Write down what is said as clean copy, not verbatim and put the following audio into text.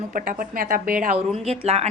पटापट मी आता बेड आवरून घेतला.